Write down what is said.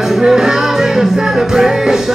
We're having a celebration.